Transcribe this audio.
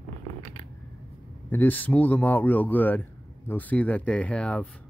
And just smooth them out real good. You'll see that they have